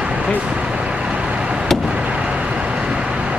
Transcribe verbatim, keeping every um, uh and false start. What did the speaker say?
Okay.